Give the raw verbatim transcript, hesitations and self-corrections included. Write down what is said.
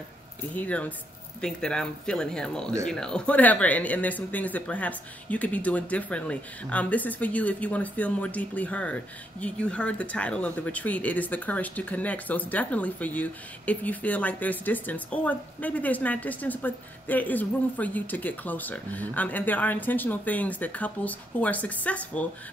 He don't think that I'm feeling him or, Yeah. you know, whatever. And, and there's some things that perhaps you could be doing differently. Mm-hmm. Um, this is for you if you want to feel more deeply heard. You, you heard the title of the retreat. It is The Courage to Connect. So it's definitely for you if you feel like there's distance, or maybe there's not distance, but there is room for you to get closer. Mm-hmm. Um, and there are intentional things that couples who are successful